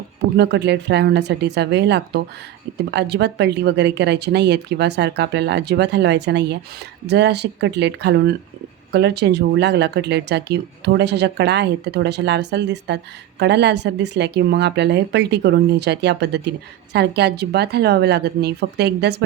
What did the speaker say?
पूर्ण cutlet fry होण्यासाठीचा वेळ लागतो. इथे अजिबात पलटी वगैरे करायची नाही आहेत किंवा सारखं आपल्याला अजिबात हलवायचं नाही आहे. जर असे कटलेट खालून कलर चेंज होऊ लागला कटलेटचा की थोड्याशा ज्या कडा आहेत त्या थोड्याशा लालसर दिसतात. कडा लालसर दिसल्या की मग आपल्याला हे पलटी करून घ्यायच्या आहेत या पद्धतीने. सारखे अजिबात हलवावे लागत नाही, फक्त एकदाच.